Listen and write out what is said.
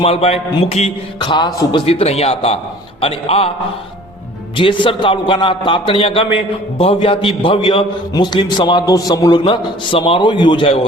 ઇસ્માલભાઈ મુખી ખાસ ઉપસ્થિત રહ્યા હતા. અને આ જેસર તાલુકાના તાતણિયા ગામે ભવ્યાતિ ભવ્ય મુસ્લિમ સમાજનો સમૂહ લગ્ન સમારોહ યોજાયો.